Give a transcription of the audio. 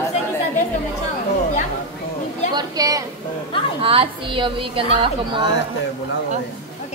Quizás de esto me echado. ¿Ya? ¿Por qué? Ah, sí, yo vi que andaba como... Ah, este volado de...